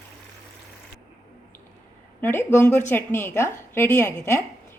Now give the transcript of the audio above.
ನೋಡಿ, ಗೊಂಗೂರು ಚಟ್ನಿ ಈಗ ರೆಡಿಯಾಗಿದೆ.